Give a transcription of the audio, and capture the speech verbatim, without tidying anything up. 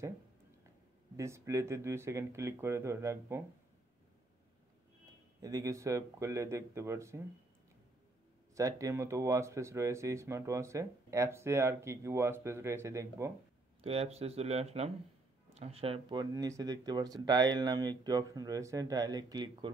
ডিসপ্লেতে দুই second click করে ধরে রাখবো। এদিকে সোয়াইপ করলে দেখতে পাচ্ছি চারটির মতো ওয়াচ ফেস রয়েছে স্মার্ট ওয়াচে। অ্যাপসে আর কি কি ওয়াচ ফেস রয়েছে দেখবো। তো অ্যাপসে চলে আসলাম। আসার পর নিচে দেখতে পাচ্ছি ডায়াল নামে একটি অপশন রয়েছে, ডায়ালে ক্লিক করব।